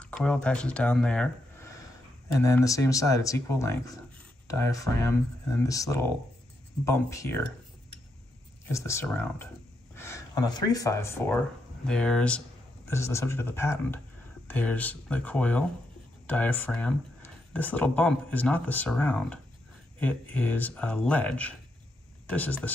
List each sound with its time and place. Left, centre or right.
0.0 s speech: centre
8.6 s speech: centre